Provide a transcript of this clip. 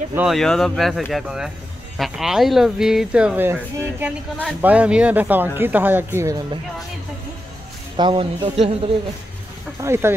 No, yo dos veces ya con esto. Ay, los bichos, ve. Sí, que ni conoce. Vaya, miren, ve, estas banquitas hay aquí, miren, ve. Qué bonito aquí. Está bonito. ¿Quieres sentar? Ahí está bien.